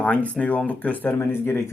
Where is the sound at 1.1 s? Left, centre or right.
Left.